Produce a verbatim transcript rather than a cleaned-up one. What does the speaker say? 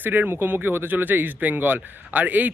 এর মুখোমুখি হতে চলেছে ইস্ট বেঙ্গল। আর এই।